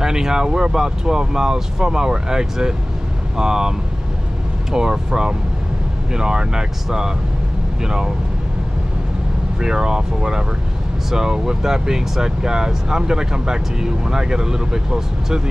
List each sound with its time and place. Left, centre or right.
0.0 s speech: centre
4.7 s speech: centre
9.6 s speech: centre